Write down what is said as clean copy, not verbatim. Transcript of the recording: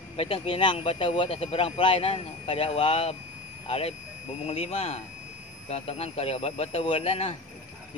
ไปตั้งปีนังบัตเตอร์เวิร์ด seberang Perai นั้นเขาเรียกว่าอะไร Bumbung Lima ตรงนั้นเขาเรียกบัตเตอร์เวิร์ดแล้วนะ